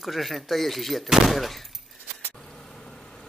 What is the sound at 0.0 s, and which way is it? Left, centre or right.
Speech, centre.